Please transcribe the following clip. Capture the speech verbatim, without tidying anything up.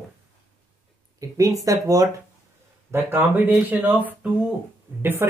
It means that what? The combination of two different.